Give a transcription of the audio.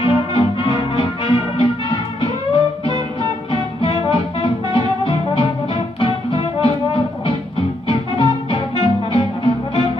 (no speech)